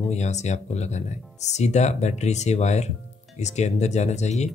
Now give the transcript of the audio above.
वो यहाँ से आपको लगाना है। सीधा बैटरी से वायर इसके अंदर जाना चाहिए।